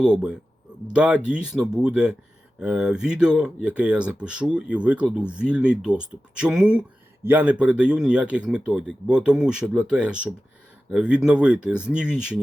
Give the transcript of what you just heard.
Суглоби. Да, дійсно буде відео, яке я запишу і викладу в вільний доступ. Чому я не передаю ніяких методик? Бо тому що для того, щоб відновити знівічені